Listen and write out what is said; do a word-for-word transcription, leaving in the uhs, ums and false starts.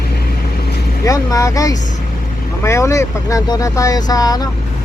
Yan mga guys, mamaya uli pag nandun na tayo sa ano,